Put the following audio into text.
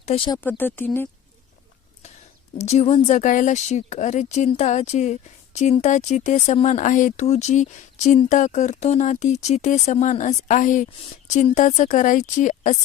तशा पद्धतीने जीवन जगायला शिक. अरे, चिंता चिते समान आहे. तू जी चिंता करतो ना, ती चिते समान आहे. चिंताच करायची.